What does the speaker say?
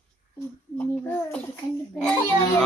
Ini jadi kan.